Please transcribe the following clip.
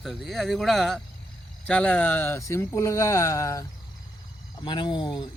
అది కూడా చాలా సింపుల్గా మనము.